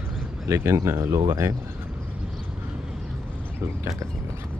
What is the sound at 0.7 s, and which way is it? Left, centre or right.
Speech, right.